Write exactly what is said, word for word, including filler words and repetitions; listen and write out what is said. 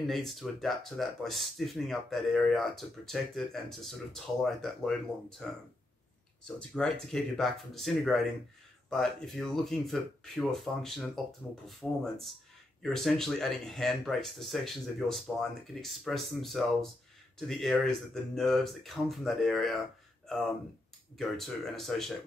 Needs to adapt to that by stiffening up that area to protect it and to sort of tolerate that load long term. So it's great to keep your back from disintegrating, but if you're looking for pure function and optimal performance, you're essentially adding handbrakes to sections of your spine that can express themselves to the areas that the nerves that come from that area um, go to and associate with.